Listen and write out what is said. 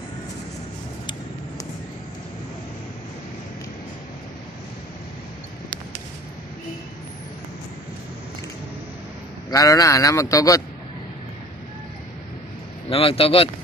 Klaro na, na magtugot. Na magtugot.